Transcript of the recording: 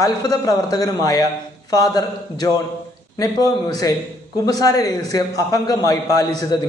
അത്ഭുത പ്രവർത്തകനുമായ father John നെപ്പോമ്യൂസേൻ കുമ്പസാര രഹസ്യം അഭംഗമായി പാലിച്ചത്.